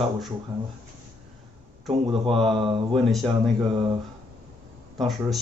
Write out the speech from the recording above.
午收盘了。中午的话问了一下那个当时。